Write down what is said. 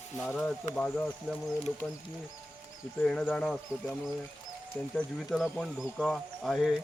नारळाचं बागा असल्यामुळे लोकांची इथं येणं जाणं असतं, त्यामुळे त्यांच्या जीविताला पण धोका आहे.